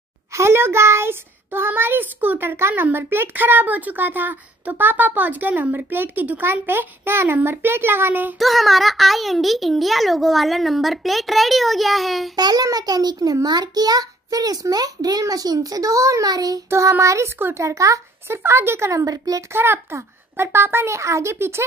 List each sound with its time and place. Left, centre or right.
0.3 s a child's voice: right
8.4 s a child's voice: centre
12.4 s a child's voice: right
12.6 s a child's voice: right
16.3 s a child's voice: right
17.0 s a child's voice: right
18.4 s a child's voice: right
19.0 s a child's voice: right
19.5 s a child's voice: right